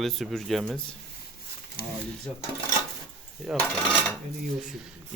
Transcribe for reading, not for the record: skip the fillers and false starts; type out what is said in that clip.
Süpürgemiz. Alicat. Yok. En iyi o süpürge.